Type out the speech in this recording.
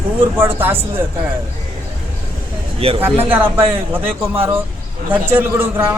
కొవ్వూరుపాడు తహసీల్దార్ కర్ణం గారి అబ్బాయి ఉదయ్ కుమారు, కడిచెర్లగూడెం గ్రామ.